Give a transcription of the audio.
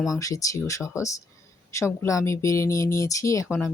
মাংসের চেয়েও সহজ। সবগুলো আমি বেড়ে নিয়ে নিয়েছি। এখন আমি